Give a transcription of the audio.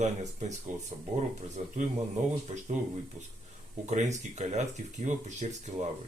Успенського собору презентуємо новий поштовий випуск «Українські колядки в Києво-Печерській лаврі».